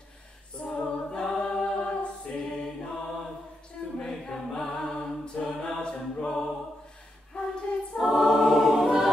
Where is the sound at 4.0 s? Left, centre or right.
Centre.